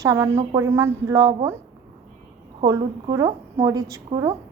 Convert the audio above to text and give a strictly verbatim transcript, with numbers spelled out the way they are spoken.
সামান্য পরিমাণ লবণ, হলুদ গুঁড়ো, মরিচ গুঁড়ো।